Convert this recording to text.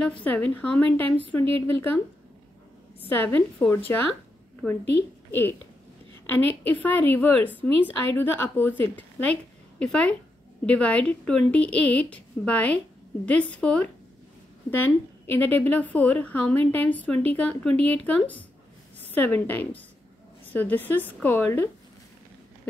Of 7, how many times 28 will come? 7 4 ja 28. And if I reverse, means I do the opposite, like if I divide 28 by this 4, then in the table of 4, how many times 28 comes? 7 times. So this is called